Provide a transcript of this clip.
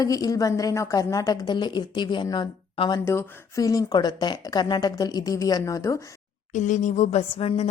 ಇಲ್ಲಿ ಬಂದರೆ ನಾವು ಕರ್ನಾಟಕದಲ್ಲೇ ಇರ್ತೀವಿ ಅನ್ನೋ ಒಂದು ಫೀಲಿಂಗ್ ಕೊಡುತ್ತೆ, ಕರ್ನಾಟಕದಲ್ಲಿ ಇದ್ದೀವಿ ಅನ್ನೋದು. ಇಲ್ಲಿ ನೀವು ಬಸವಣ್ಣನ.